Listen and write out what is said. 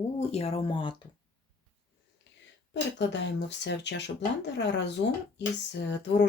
І аромату. Перекладаємо все в чашу блендера разом із творожком.